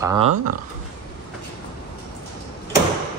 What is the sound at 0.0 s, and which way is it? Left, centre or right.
Speech, centre.